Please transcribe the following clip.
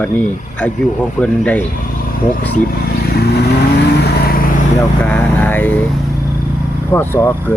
บัดนี้อายุของเพิ่นได้60แล้วก็ไอ้พศเกิด